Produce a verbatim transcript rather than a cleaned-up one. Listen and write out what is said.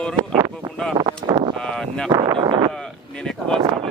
అనుకోకుండా నేను ఎక్కువ బాల్స్.